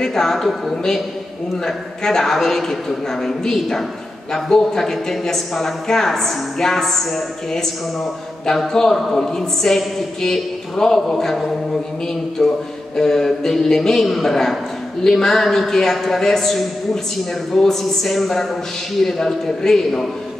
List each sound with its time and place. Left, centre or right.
0.0 s a woman's voice: centre